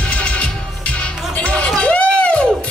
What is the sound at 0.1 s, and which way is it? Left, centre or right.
Music, left.